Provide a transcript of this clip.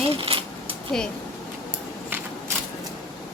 हे।